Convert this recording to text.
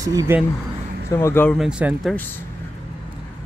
Even sa mga government centers.